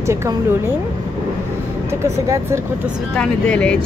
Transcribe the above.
Към Люлин. Тук сега е църквата Света Неделя.